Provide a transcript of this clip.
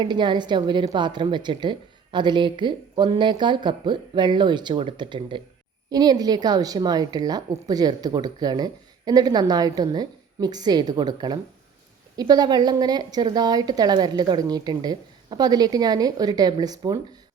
വേണ്ടി ഞാൻ സ്റ്റൗവിലൊരു പാത്രം വെച്ചിട്ട് അതിലേക്ക് 1.25 കപ്പ് വെള്ളം ഒഴിച്ച് കൊടുത്തിട്ടുണ്ട്. ഇനി അതിലേക്ക് ആവശ്യമായിട്ടുള്ള ഉപ്പ് ചേർത്ത് കൊടുക്കുകയാണ്. എന്നിട്ട് നന്നായിട്ടൊന്ന് മിക്സ് ചെയ്ത് കൊടുക്കണം. ഇപ്പോൾ ആ വെള്ളം ഇങ്ങനെ ചെറുതായിട്ട് തിള വരൽ തുടങ്ങിയിട്ടുണ്ട്. അപ്പോൾ അതിലേക്ക് ഞാൻ 1 ടേബിൾ സ്പൂൺ